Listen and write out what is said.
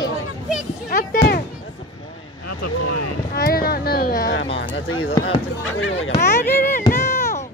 Up there. That's a plane. I did not know that. Come on, that's easy. That's clearly a plane. I didn't know.